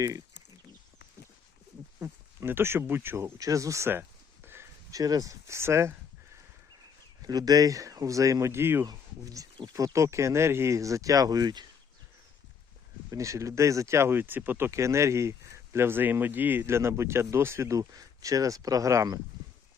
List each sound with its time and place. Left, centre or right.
2.0 s speech: right
3.3 s speech: right
4.4 s a sound: right
4.9 s speech: right
7.2 s speech: right
8.9 s speech: right
13.1 s speech: right
14.7 s speech: right
16.6 s speech: right